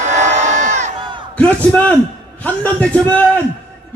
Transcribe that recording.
그렇지만 한남대첩은